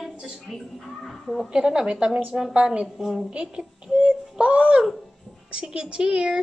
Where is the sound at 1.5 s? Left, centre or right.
Centre.